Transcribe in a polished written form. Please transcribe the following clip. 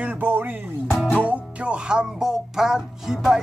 일본이 도쿄 한복판.